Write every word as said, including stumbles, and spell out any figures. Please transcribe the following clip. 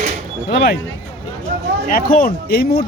দাদা ভাই, এখন এই মুহূর্তে।